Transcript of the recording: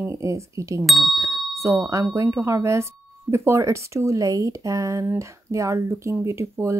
Is eating them. So I'm going to harvest before it's too late, and they are looking beautiful.